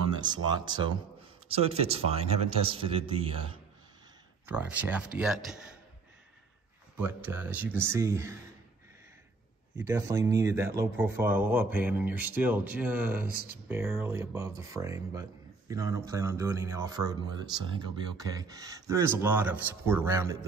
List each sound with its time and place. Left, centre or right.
0.2 s speech: centre
4.5 s speech: centre
7.0 s speech: centre
9.8 s speech: centre